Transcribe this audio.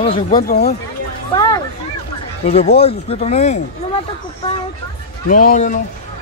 No los encuentro, ¿eh? ¿Cuál? Los de Boy, los que troné. ¿No vas a ocupar? No, yo no.